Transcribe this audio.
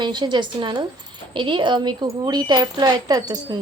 Mention చేస్తున్నాను. ఇది మీకు హూడీ టైప్లో అయితే వచ్చేస్తుంది.